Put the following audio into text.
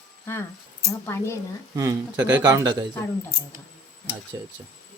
हा, पाणी आहे ना. सकाळी काढून टाकायचं. काढून टाकायचं. अच्छा.